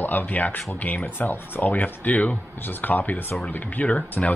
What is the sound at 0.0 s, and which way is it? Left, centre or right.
Speech, left.